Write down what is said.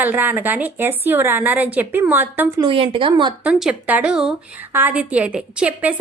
అనగానే yes your honour అని చెప్పి మొత్తం ఫ్లూయెంట్గా మొత్తం చెప్తాడు ఆదిత్య అయితే. చెప్పేసి.